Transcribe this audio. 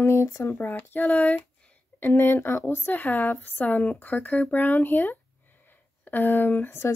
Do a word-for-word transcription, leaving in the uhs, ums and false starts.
I'll need some bright yellow, and then I also have some cocoa brown here. Um, so